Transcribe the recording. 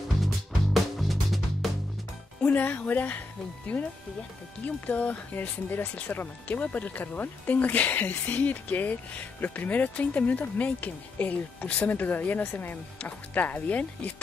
1 hora 21, llegué hasta aquí, un todo en el sendero hacia el Cerro Manquehue por el carbón. Tengo que decir que los primeros 30 minutos me quemé. El pulsómetro todavía no se me ajustaba bien y